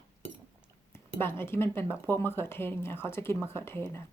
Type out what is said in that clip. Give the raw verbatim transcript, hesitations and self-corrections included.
แบ่งไอ้ที่มันเป็นแบบพวกมะเขือเทศอย่างเงี้ยเขาจะกินมะเขือเทศนะ